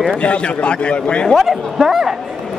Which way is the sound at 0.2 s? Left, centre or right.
Left.